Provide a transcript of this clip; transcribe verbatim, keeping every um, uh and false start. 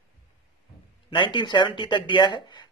Nineteen seventy तक दिया है।